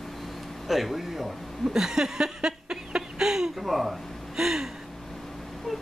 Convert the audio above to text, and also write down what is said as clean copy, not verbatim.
Hey, what are you doing? Come on.